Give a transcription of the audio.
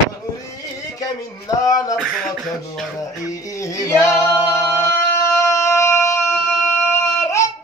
ونريك منا نضرة ونعيما. يا.